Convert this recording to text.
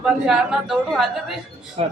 ಬಂದು ಯಾರನ್ನ ದೌಡು ಆದ್ರಿ.